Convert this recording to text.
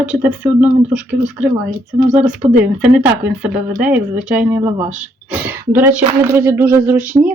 Бачите, все одно він трошки розкривається. Ну, зараз подивимося. Не так він себе веде, як звичайний лаваш. До речі, вони, друзі, дуже зручні.